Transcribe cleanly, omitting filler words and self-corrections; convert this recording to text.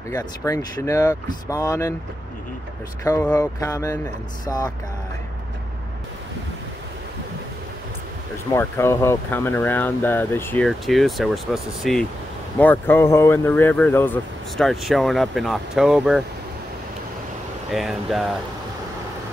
We got spring Chinook spawning. There's coho coming and sockeye. There's more coho coming around this year too, so we're supposed to see more coho in the river. Those will start showing up in October. And